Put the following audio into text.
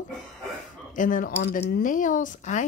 And then on the nails, I